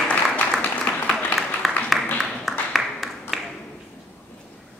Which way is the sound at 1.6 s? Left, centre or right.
Centre.